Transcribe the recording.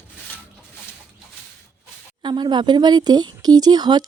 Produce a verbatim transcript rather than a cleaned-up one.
আমার বাপের বাড়িতে কী যে হচ্ছে।